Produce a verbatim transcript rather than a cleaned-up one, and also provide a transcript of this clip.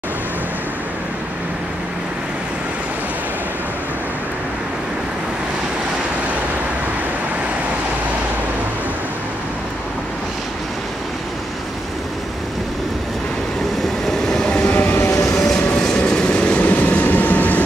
(no speech)